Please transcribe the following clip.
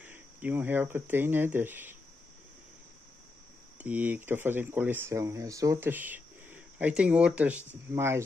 De R$ 1 que eu tenho, né? Que tô fazendo coleção. As outras. Aí tem outras mais.